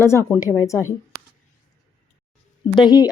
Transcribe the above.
झाकून ठेवायचं आहे. दही.